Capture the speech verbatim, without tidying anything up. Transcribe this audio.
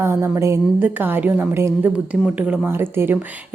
നമ്മുടെ എന്ത് കാര്യവും നമ്മുടെ എന്ത് ബുദ്ധിമുട്ടുകളും മാറിത്തരും.